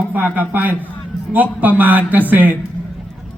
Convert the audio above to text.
ฝากกลับไป งบประมาณเกษตร